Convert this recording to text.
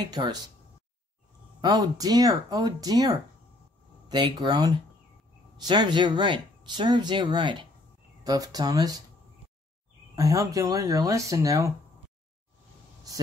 Cars. Oh dear, oh dear, they groaned. Serves you right, serves you right, puffed Thomas. I hope you learned your lesson now,